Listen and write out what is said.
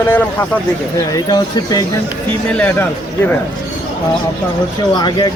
চলে গেলাম খাঁচার দিকে। হ্যাঁ, এটা হচ্ছে pregnant female adult. জি ভাই। আপনার হচ্ছে ও আগে।